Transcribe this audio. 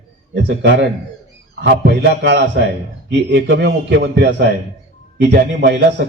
याचं कारण हा पहिला काळ असा आहे की एकमेव मुख्यमंत्री असा आहे की ज्यांनी महिला.